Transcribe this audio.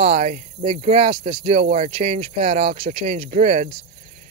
They grassed this deal where I changed paddocks or changed grids.